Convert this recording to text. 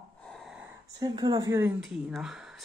Sempre la Fiorentina.